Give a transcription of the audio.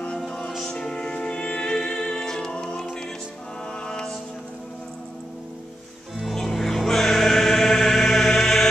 The sheep of his pasture.